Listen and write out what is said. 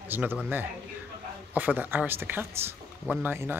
There's another one there. Offer the Aristocats, 1.99.